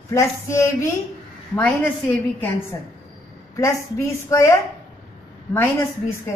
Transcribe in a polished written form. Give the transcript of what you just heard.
Plus ab minus ab cancel. Plus b square minus b square.